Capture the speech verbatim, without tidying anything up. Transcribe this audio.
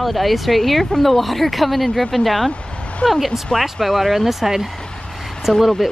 Solid ice right here from the water coming and dripping down. Oh, I'm getting splashed by water on this side. It's a little bit